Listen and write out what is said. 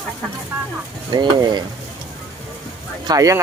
นี่ ขายยังไง